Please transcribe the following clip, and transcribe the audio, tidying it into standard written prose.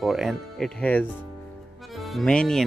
And it has many.